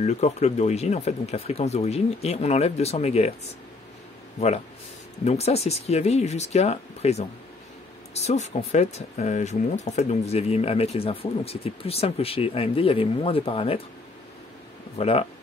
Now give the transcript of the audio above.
Le core clock d'origine, en fait, donc la fréquence d'origine, et on enlève 200 MHz. Voilà. Donc ça, c'est ce qu'il y avait jusqu'à présent. Sauf qu'en fait, je vous montre, en fait, donc vous aviez à mettre les infos, donc c'était plus simple que chez AMD, il y avait moins de paramètres. Voilà.